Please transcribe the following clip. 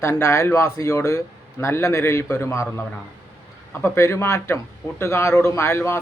തന്റെ അയൽവാസിയോട് നല്ല നിലയിൽ പെരുമാറുന്നവനാണ്. അപ്പോൾ പെരുമാറ്റം കൂട്ടുകാരോടും.